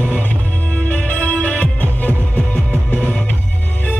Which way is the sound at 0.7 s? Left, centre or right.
Left.